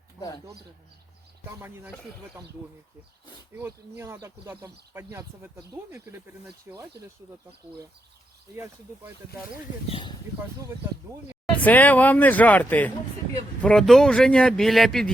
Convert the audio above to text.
Да. Добре вино. Там они ночуют в этом домике. И вот мне надо куда-то подняться в этот домик или переночевать, или что-то такое. И я ж иду по этой дороге, прихожу в этот домик. Це вам не жарти. Продовження біля під'їзду.